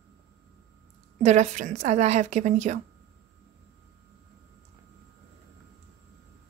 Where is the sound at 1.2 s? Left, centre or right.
Right.